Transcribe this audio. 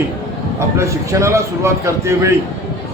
आपल्या शिक्षणाला सुरुवात करतेवेळी.